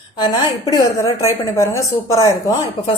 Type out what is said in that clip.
ஆனால் இப்படி ஒரு தடவை ட்ரை பண்ணி பாருங்கள், சூப்பராக இருக்கும். இப்போ.